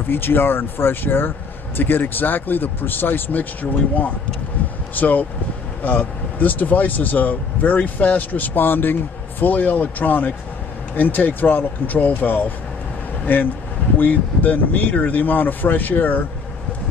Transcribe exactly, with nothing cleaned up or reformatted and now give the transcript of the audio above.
Of E G R and fresh air to get exactly the precise mixture we want. So uh, this device is a very fast responding, fully electronic intake throttle control valve, and we then meter the amount of fresh air.